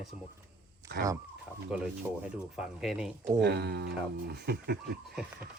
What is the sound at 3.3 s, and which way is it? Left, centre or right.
Speech, right.